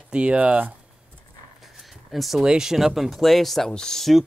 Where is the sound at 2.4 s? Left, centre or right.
Centre.